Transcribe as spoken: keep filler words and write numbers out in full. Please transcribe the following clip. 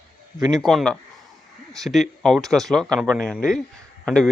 Vinukonda city అవుట్స్కట్స్లో కనపడినాయండి. అంటే.